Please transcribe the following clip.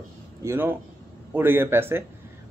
उड़ गए पैसे।